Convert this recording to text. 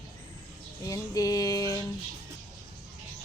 Ayan din.